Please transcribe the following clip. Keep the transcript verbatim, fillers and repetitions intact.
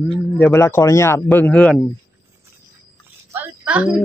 เดี๋ยวเวลาขออนุญาตเบิ่งเฮือน